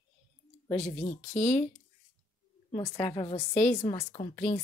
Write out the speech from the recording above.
Hoje vim aqui mostrar pra vocês umas comprinhas.